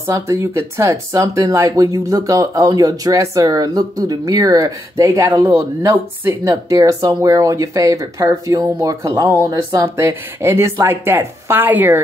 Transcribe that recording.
Something you could touch, something like when you look on your dresser or look through the mirror, they got a little note sitting up there somewhere on your favorite perfume or cologne or something. And it's like that fire.